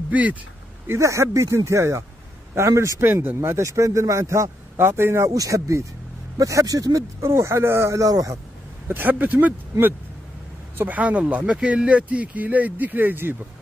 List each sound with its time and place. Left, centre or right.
0.1 s speech: centre
0.8 s a man's voice: right
3.3 s a man's voice: right
5.3 s a man's voice: right
7.2 s a man's voice: right
8.8 s speech: right